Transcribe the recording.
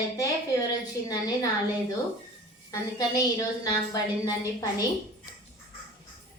అయితే ఫీవర్ వచ్చిందని రాలేదు, అందుకనే ఈరోజు నాకు పడిందండి పని.